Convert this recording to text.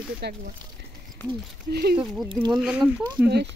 তোর বুদ্ধি মন্দ না তো।